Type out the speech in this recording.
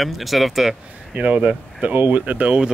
instead of the, you know, the O with the